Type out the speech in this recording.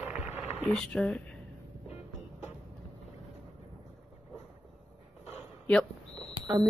You start. Yep. I'm